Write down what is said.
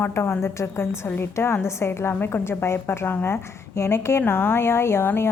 ஆட்டம் வந்துட்டுருக்குன்னு சொல்லிட்டு அந்த சைட்லாமே கொஞ்சம் பயப்படுறாங்க. எனக்கே நாயா யானையா.